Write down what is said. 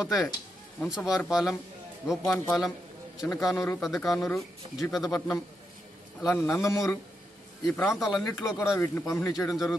పోతే మున్సబారిపాలెం, గోపాన్పాలెం, చిన్నకానూరు, పెద్దకానూరు, జీ పెద్దపట్నం, అలానే నందమూరు ఈ ప్రాంతాలన్నింటిలో కూడా వీటిని పంపిణీ చేయడం జరుగుతుంది.